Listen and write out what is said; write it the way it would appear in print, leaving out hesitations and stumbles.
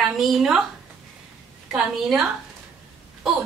Camino, camino, 1.